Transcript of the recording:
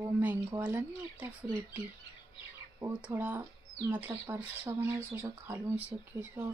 वो मैंगो वाला नहीं होता है फ्रूटी, वो थोड़ा मतलब बर्फ सा बना, सोचा खा लूँ इससे।